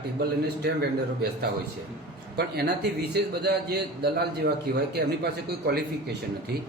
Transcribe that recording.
Table અને stamp વેન્ડરો બેસતા હોય છે, પણ એનાથી વિશેષ બધા જે દલાલ જેવા કહેવાય કે એમની પાસે કોઈ ક્વોલિફિકેશન નથી.